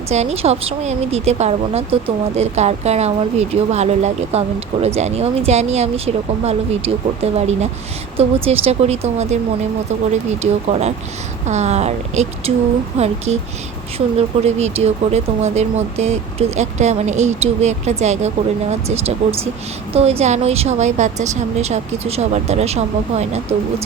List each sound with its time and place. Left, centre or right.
0.1 s speech: right